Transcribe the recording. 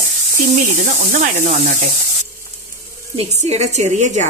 സിമ്മിലിരുന്ന് ഒന്ന് വഴന്ന് വന്നോട്ടെ. മിക്സിയുടെ ചെറിയ